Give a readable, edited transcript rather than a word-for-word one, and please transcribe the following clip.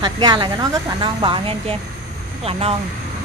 Thật ra là nó rất là non bò nha anh chị em, rất là non.